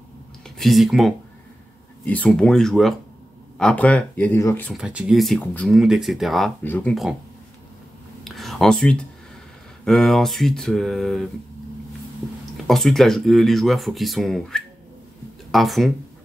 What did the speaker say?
Physiquement, ils sont bons les joueurs. Après, il y a des joueurs qui sont fatigués, c'est Coupe du Monde, etc. Je comprends. Ensuite, les joueurs, faut qu'ils sont à fond.